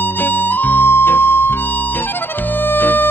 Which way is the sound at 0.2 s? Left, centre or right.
Left.